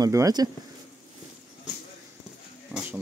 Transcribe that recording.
Набивайте.